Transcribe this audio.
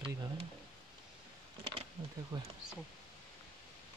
Arriba, ¿verdad? No te acuerdas? Sí.